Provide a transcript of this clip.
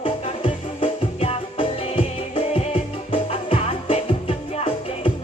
ก็คิดอยากบรรเลงอาการเป็นจังอยากเด้ง